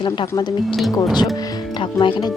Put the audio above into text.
ঠাকুমা তুমি কি করছো? ঠাকুমা এখানে।